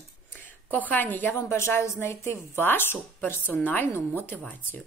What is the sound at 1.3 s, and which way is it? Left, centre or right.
Speech, left.